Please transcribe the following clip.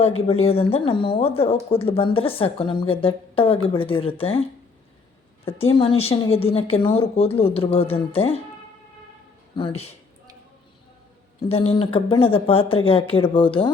ಬೆಳೆಯೋದಂದರೆ ನಮ್ಮ ಕೂದಲು ಬಂದರೆ ಸಾಕು, ನಮಗೆ ದಟ್ಟವಾಗಿ ಬೆಳೆದಿರುತ್ತೆ. ಪ್ರತಿ ಮನುಷ್ಯನಿಗೆ ದಿನಕ್ಕೆ 100 ಕೂದಲು ಉದುರ್ಬೋದಂತೆ ನೋಡಿ. ಇದನ್ನು ಇನ್ನು ಕಬ್ಬಿಣದ ಪಾತ್ರೆಗೆ ಹಾಕಿಡ್ಬೋದು.